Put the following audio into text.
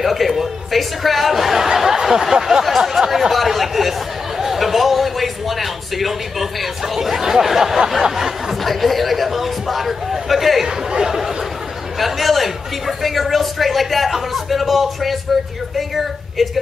Okay, well, face the crowd. Let's actually turn your body like this. The ball only weighs 1 ounce, so you don't need both hands to hold it. It's like, man, I got my own spotter. Okay. Now, Nillen, keep your finger real straight like that. I'm going to spin a ball, transfer it to your finger. It's going